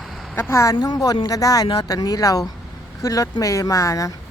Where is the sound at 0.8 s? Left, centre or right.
Left.